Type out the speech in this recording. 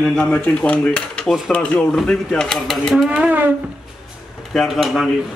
رنگاں میچنگ کہو گے، اس طرح اسیں آرڈر تے وی تیار کر داں گے۔